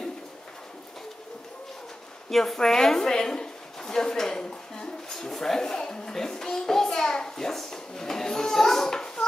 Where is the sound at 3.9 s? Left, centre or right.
Centre.